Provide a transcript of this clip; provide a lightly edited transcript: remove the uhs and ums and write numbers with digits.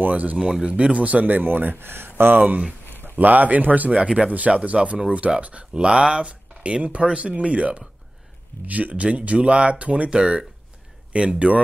Ones this morning, this beautiful Sunday morning. Live in person, I keep having to shout this out from the rooftops. Live in person meetup, July 23rd in Durham.